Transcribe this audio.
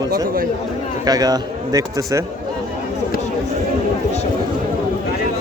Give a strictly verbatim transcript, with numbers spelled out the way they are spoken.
বলছে। কাকা দেখতেছে।